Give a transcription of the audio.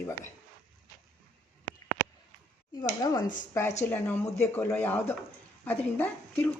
ಇವಾಗ ಒಂದು ಸ್ಪ್ಯಾಚುಲನೋ ಮುದ್ದೆ ಕೋಲೋ ಯಾವುದೋ ಅದರಿಂದ ತಿರುವು.